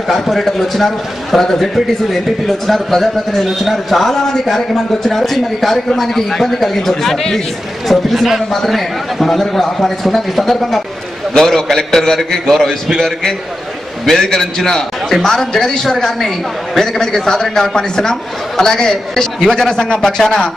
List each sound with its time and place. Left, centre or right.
0.1 s a man's voice: centre